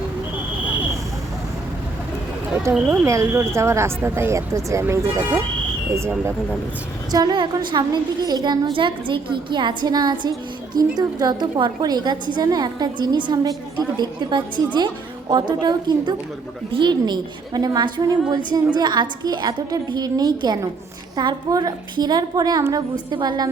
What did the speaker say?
এটা হলো ম্যাল রোড যাওয়ার রাস্তা, তাই এত জ্যাম। এই যে দেখো, এই যে আমরা এখন দাঁড়িয়েছি। চলো এখন সামনের দিকে এগানো যাক যে কি কি আছে না আছে। কিন্তু যত পরপর এগাচ্ছি যেন একটা জিনিস আমরা ঠিক দেখতে পাচ্ছি যে অতটাও কিন্তু ভিড় নেই। মানে মাসিমণি বলছেন যে আজকে এতটা ভিড় নেই কেন? তারপর ফেরার পরে আমরা বুঝতে পারলাম।